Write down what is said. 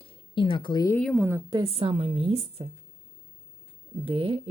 І наклеюємо на те саме місце, де